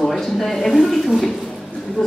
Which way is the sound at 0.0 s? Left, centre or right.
Centre.